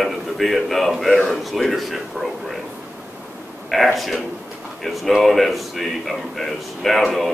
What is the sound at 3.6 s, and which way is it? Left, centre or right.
A man's voice, centre.